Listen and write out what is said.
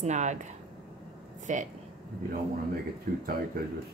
Snug fit. You don't want to make it too tight because you'll